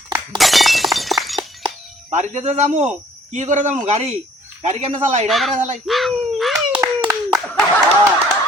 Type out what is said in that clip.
বাড়িতে তো যামু, কি করে যামু? গাড়ি গাড়ি কেমনে চালাই? ড্রাইভারে চালাই। হ্যাঁ।